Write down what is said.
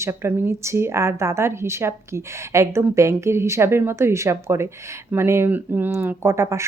হিসাবটা আমি নিচ্ছি। আর দাদার হিসাব কি একদম ব্যাংকের হিসাবের মতো হিসাব করে, মানে কটা 500।